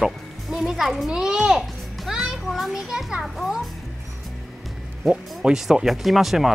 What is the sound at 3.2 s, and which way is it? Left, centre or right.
Speech, centre.